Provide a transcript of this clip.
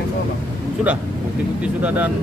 Sudah, bukti-bukti sudah dan.